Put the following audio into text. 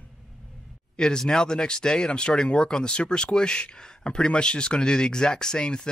It is now the next day and I'm starting work on the SuperSquish. I'm pretty much just going to do the exact same thing.